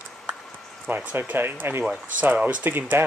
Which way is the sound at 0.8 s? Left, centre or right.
Right.